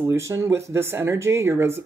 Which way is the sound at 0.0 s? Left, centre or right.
Right.